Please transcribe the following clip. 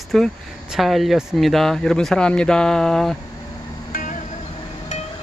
찰리였습니다. 여러분 사랑합니다.